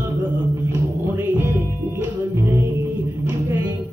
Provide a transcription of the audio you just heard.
On any given day, you can't.